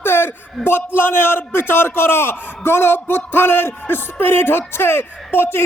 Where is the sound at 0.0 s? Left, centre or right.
Left.